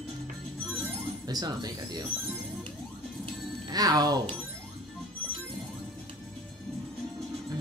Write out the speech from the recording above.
At least I don't think I do. Ow!